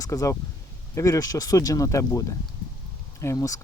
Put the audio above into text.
Сказав: "Я вірю, що суджено те буде". Я йому